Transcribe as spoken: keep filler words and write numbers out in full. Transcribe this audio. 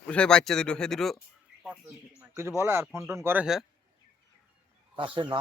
সেই বাচ্চা দুটো, সে দুটো কিছু বলে আর ফোন টোন করে সে? তার সে।